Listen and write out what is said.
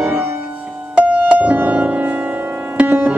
(no speech)